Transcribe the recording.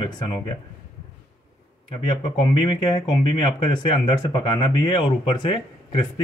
Convection हो गया। अभी आपका कॉम्बी में क्या है, कॉम्बी में आपका जैसे अंदर से पकाना भी है और ऊपर से क्रिस्पी।